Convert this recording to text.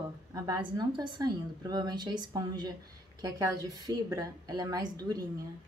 A base não tá saindo, provavelmente a esponja, que é aquela de fibra, ela é mais durinha.